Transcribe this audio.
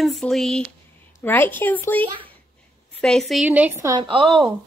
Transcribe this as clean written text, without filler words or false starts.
Kinslee, right, Kinslee? Yeah. Say, see you next time. Oh,